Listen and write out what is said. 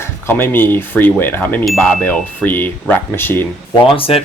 เขาไม่มี free weight นะครับ ไม่มี barbell free rack machine warm up set.